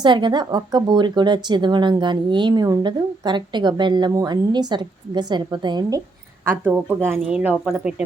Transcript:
సరే కదా, ఒక్క బూరి కూడా చిదవడం కానీ ఏమీ ఉండదు. కరెక్ట్గా బెల్లము అన్నీ సరిగ్గా సరిపోతాయండి. ఆ తోపు కానీ లోపల పెట్టే.